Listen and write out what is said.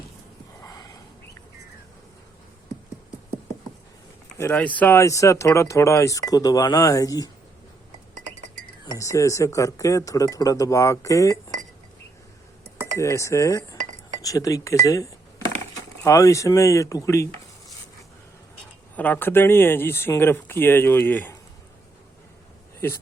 फिर ऐसा ऐसा थोड़ा थोड़ा इसको दबाना है जी, ऐसे ऐसे करके थोड़ा थोड़ा दबा के ऐसे अच्छे तरीके से। अब इसमें ये टुकड़ी रख देनी है जी, सिंगरफ की है जो ये। इस।